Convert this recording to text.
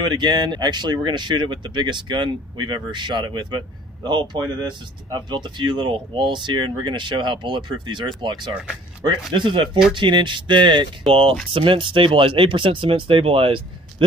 It again. Actually, we're gonna shoot it with the biggest gun we've ever shot it with, but the whole point of this is I've built a few little walls here and we're gonna show how bulletproof these Earthblox are. This is a 14-inch thick wall, cement stabilized, 8% cement stabilized.